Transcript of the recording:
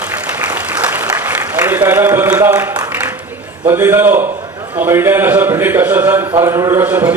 ಹಾಗೆ ಕಾರ್ಯಕ್ರಮ ಬಂದಿಂದಲೂ ನಮ್ಮ Indian National Building Construction Forest.